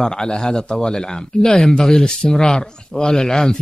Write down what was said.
على هذا طوال العام؟ لا ينبغي الاستمرار طوال العام.